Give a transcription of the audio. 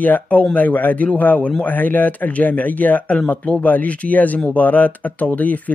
أو ما يعادلها، والمؤهلات الجامعية المطلوبة لاجتياز مباراة التوظيف في.